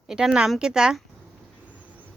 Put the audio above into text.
এটার নাম কিতা?